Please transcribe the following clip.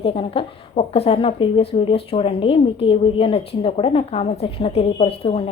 కనుక ఒక్కసారి నా ప్రీవియస్ వీడియోస్ చూడండి. మీకు ఏ వీడియో నచ్చిందో కూడా నా కామెంట్ సెక్షన్లో తెలియపరుస్తూ ఉండండి.